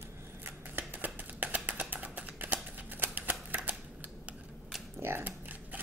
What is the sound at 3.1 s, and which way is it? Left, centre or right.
Typewriter, right.